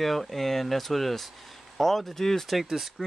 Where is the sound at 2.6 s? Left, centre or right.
Centre.